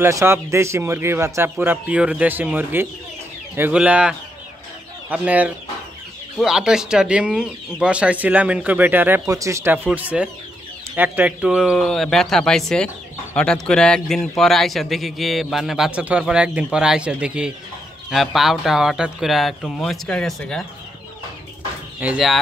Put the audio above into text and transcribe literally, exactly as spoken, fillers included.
সব দেশি মুরগির বাচ্চা, পুরা পিওর দেশি মুরগি। এগুলা আপনার আঠাশটা ডিম বসাইছিলাম ইনকিউবেটারে, পঁচিশটা ফুটছে, একটা একটু ব্যথা পাইছে। হঠাৎ করে একদিন পরে আইসা দেখি কি, মানে বাচ্চা থোয়ার পরে একদিন পরে আইসা দেখি পাওটা হঠাৎ করে একটু মচকা গেছে গা। এই যে।